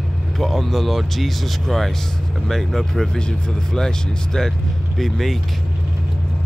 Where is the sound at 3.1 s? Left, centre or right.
Centre.